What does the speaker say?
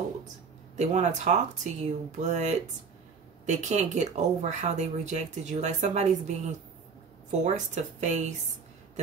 They want to talk to you, but they can't get over how they rejected you. Like somebody's being forced to face